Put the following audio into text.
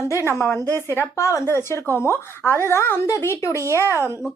நம்ம வந்து சிறப்பாக வந்து வச்சுருக்கோமோ அதுதான் அந்த வீட்டுடைய.